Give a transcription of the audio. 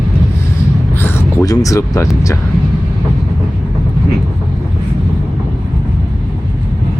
고증스럽다 진짜.